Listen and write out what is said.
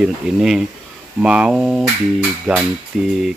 Unit ini mau diganti.